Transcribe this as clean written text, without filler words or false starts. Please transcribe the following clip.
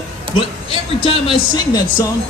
But every time I sing that song,